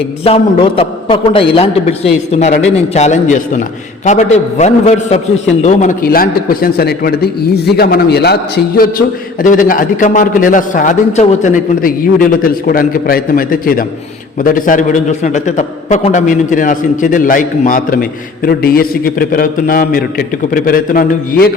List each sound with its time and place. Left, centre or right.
0.3 s a man's voice: left